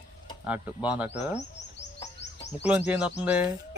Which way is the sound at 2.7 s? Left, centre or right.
Centre.